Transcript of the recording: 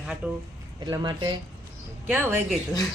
હાટું, એટલા માટે. ક્યાં વહી ગઈ તું?